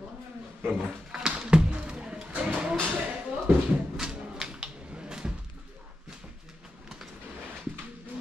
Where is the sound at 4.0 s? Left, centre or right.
Centre.